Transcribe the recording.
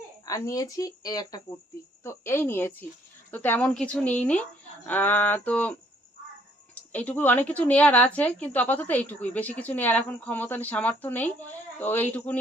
আর নিয়েছি এই একটা কুর্তি। তো এই নিয়েছি, তো তেমন কিছু নিইনি। তো এইটুকুই, অনেক কিছু নেওয়ার আছে কিন্তু আপাতত এইটুকুই, বেশি কিছু নেওয়ার এখন ক্ষমতা নেই, সামর্থ্য নেই, তো এইটুকু।